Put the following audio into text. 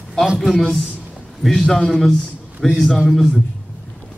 Aklımız, vicdanımız ve izanımızdır.